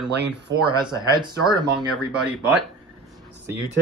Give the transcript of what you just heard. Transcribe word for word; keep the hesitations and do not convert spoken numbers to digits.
Lane four has a head start among everybody, but see you.